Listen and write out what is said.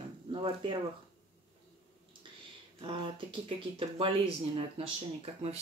Ну, во-первых, такие какие-то болезненные отношения, как мы